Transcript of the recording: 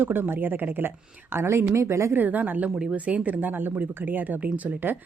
கூட மரியாதை கிடைக்கல. அதனால இனிமேல் விலகுறது தான் நல்ல முடிவு, சேர்ந்து இருந்தால் நல்ல முடிவு கிடையாது அப்படின்னு சொல்லிட்டு.